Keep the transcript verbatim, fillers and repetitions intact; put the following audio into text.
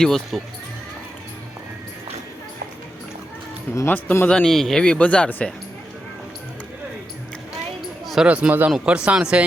વસ્તુ. મસ્ત મજાની હેવી બજાર છે. સરસ મજાનું ફરસાણ છે.